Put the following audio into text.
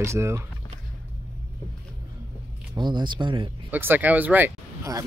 Though. Well, that's about it. Looks like I was right. All right,